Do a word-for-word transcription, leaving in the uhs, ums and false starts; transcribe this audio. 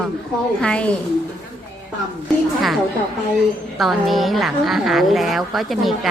ให้ ค่ะ ตอนนี้หลังอาหารแล้วก็จะมีการ